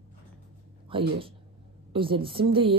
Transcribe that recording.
Hayır. Özel isim değil.